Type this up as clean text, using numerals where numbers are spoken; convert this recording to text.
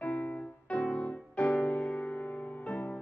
(no speech)